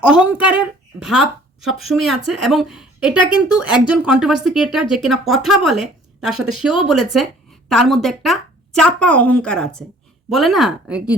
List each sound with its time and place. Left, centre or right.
0.0 s a woman's voice: centre